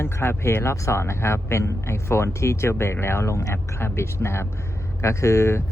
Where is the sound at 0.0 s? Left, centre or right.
Left.